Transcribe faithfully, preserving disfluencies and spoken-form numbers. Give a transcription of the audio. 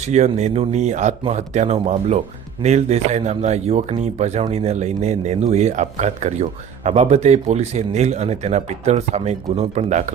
વર્ષીય નેનુની આત્મહત્યાનો મામલો. નીલ દેસાઈ નામના યુવકની પજવણીને લઈને નેનુએ આપઘાત કર્યો. આ બાબતે પોલીસે નીલ અને તેના પિત્તર સામે ગુનો પણ દાખલ.